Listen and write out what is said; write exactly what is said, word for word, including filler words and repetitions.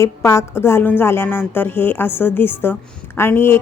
पाक घालून झाल्यानंतर हे असं दिसतं आणि एक.